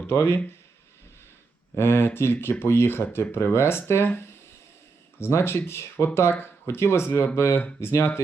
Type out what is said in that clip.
Готові. Тільки поїхати привезти. Значить, отак. Хотілося б зняти.